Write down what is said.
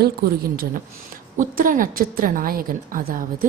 கூறுகின்றன. உத்திர நட்சத்திர நாயகன், அதாவது